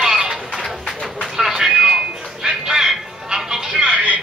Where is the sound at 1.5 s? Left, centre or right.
Centre.